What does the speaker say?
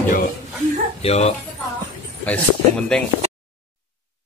Yo. Yo. Wis, yang penting.